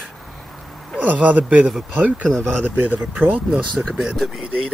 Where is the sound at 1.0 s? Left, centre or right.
Right.